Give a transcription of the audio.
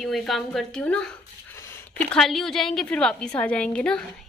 ये काम करती हूँ ना, फिर खाली हो जाएंगे, फिर वापस आ जाएंगे ना।